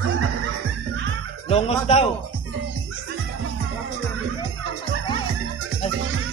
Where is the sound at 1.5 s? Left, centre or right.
Left.